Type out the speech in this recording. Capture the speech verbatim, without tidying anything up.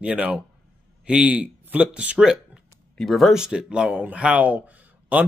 You know, he flipped the script. He reversed it on how